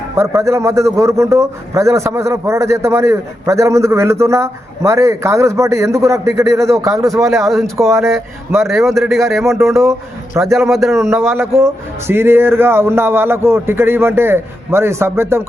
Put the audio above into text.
మరి ప్రజల మద్దతు కోరుకుంటూ ప్రజల సమస్యలను పోరాట చేస్తామని ప్రజల ముందుకు వెళుతున్నా. మరి కాంగ్రెస్ పార్టీ ఎందుకు నాకు టికెట్ ఇవ్వలేదో కాంగ్రెస్ వాళ్ళే ఆలోచించుకోవాలి. మరి రేవంత్ రెడ్డి గారు ఏమంటుండు, ప్రజల మధ్యన ఉన్న వాళ్లకు, సీనియర్గా ఉన్న వాళ్లకు టికెట్ ఇవ్వమంటే మరి సభ్యత్వం.